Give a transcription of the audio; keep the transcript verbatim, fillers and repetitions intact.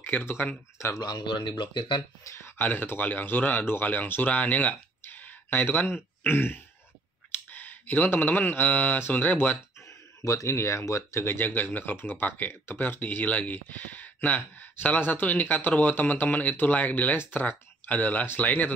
Itu kan saldo angsuran diblokir kan ada satu kali angsuran, ada dua kali angsuran, ya nggak? Nah itu kan itu kan teman-teman eh, sebenarnya buat buat ini ya, buat jaga-jaga sebenarnya kalaupun kepake, tapi harus diisi lagi. Nah, salah satu indikator bahwa teman-teman itu layak di lestrak adalah selain ya.